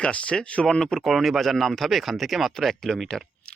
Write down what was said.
আসছে, সুবর্ণপুর কলোনি বাজার নামতে হবে এখান থেকে মাত্র 1 কিলোমিটার।